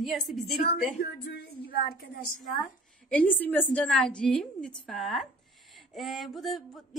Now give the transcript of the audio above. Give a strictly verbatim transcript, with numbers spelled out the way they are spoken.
Yarısı bizde Şu anda bitti. Gördüğünüz gibi arkadaşlar. Elini sürmüyorsun Caner'ciğim lütfen. Ee, bu da bu,